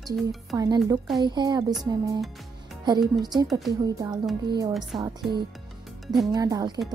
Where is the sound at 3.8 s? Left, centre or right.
Centre.